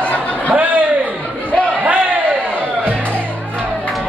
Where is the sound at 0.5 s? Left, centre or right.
Right.